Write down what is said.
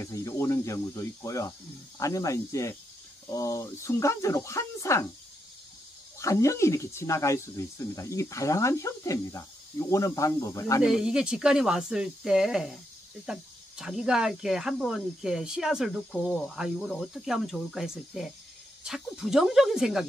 이리 오는 경우도 있고요. 아니면 이제 순간적으로 환상, 환영이 이렇게 지나갈 수도 있습니다. 이게 다양한 형태입니다. 이 오는 방법은. 아니면 그런데 이게 직관이 왔을 때 일단 자기가 이렇게 한번 이렇게 씨앗을 놓고 아 이걸 어떻게 하면 좋을까 했을 때 자꾸 부정적인 생각이.